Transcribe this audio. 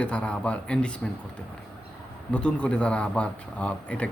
তারা আবার এনরিচমেন্ট করতে পারে, নতুন করে তারা আবার এটা।